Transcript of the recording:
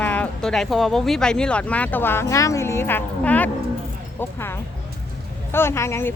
ตัวใดเพราะว่าบ่มีใบมีหลอดมาแต่ว่างามอีหลีค่ะพาด อกหาง เขาเอิ้นหางหยังนี่